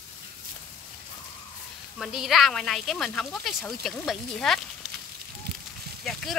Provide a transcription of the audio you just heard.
Mình đi ra ngoài này cái mình không có cái sự chuẩn bị gì hết. Và cứ.